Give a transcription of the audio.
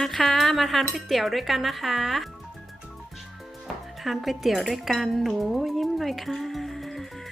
ค่ะมาทานก๋วยเตี๋ยวด้วยกันนะคะ ทานก๋วยเตี๋ยวด้วยกันหนูยิ้มหน่อยค่ะ